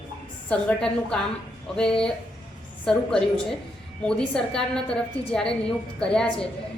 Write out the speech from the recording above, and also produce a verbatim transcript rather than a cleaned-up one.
સંગઠનનું કામ હવે શરૂ કર્યું છે. મોદી સરકારના તરફથી જ્યારે નિયુક્ત કર્યા છે.